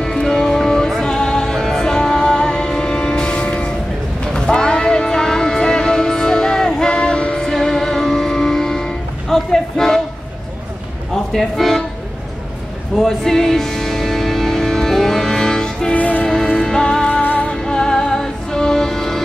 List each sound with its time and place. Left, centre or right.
0.0 s music: centre
11.3 s speech: centre
12.9 s music: centre
15.9 s music: left
16.6 s music: centre
17.1 s music: left
17.5 s music: centre